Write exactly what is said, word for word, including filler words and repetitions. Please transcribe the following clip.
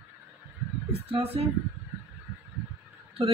इस तरह से। तो।